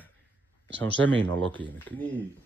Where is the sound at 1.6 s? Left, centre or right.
Centre.